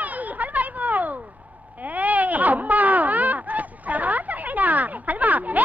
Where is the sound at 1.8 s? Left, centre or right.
Right.